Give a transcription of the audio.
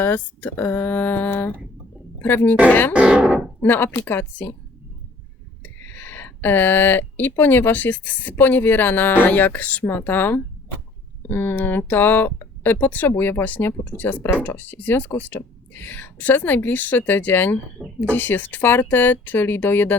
Jest prawnikiem na aplikacji. I ponieważ jest sponiewierana jak szmata, to potrzebuje właśnie poczucia sprawczości. W związku z czym przez najbliższy tydzień, dziś jest czwarty, czyli do 11.